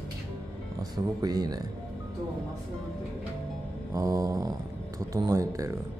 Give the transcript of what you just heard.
あ、すごくいいね。どう？まっすぐなってる？ああ、整えてる。